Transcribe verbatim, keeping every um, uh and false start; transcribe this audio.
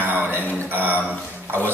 Out, and um, I was.